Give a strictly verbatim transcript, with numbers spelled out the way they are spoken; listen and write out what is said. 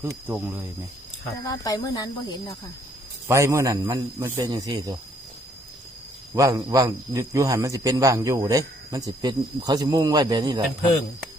คือตรงเลยไหม ครับ แต่ว่าไปเมื่อนั้นบ่เห็นเนาะค่ะ ไปเมื่อนั้นมันมันเป็นอย่างซี่ตัวว่างว่างอยู่อยู่หันมันสิเป็นว่างอยู่เด้ มันสิเป็นเขาสิมุ่งไว้แบบนี้แหละ เป็นเพิ่ง